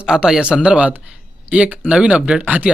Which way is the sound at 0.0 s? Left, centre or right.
Centre.